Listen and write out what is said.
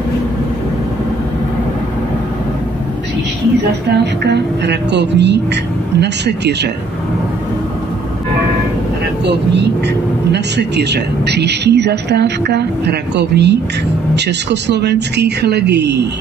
Příští zastávka Rakovník na Sekyře. Rakovník na Sekyře. Příští zastávka Rakovník Československých legií.